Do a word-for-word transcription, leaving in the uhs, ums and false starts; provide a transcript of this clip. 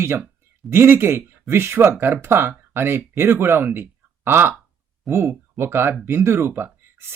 బీజం. దీనికే విశ్వగర్భ అనే పేరు కూడా ఉంది. ఆ ఉ ఒక బిందు రూప.